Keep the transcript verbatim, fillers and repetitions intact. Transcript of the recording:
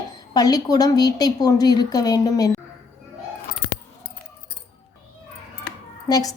பள்ளிக்கூடம் வீட்டை போன்று இருக்க வேண்டும் என்று. நெக்ஸ்ட்.